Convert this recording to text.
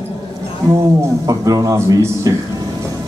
No, pak bylo nás víc těch.